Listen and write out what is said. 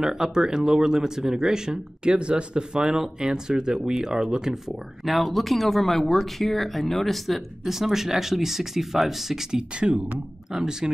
Our upper and lower limits of integration gives us the final answer that we are looking for. Now, looking over my work here, I noticed that this number should actually be 6562. I'm just going to